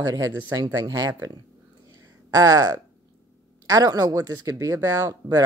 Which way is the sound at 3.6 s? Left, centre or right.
Right.